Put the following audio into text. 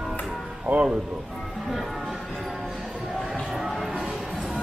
Horrible.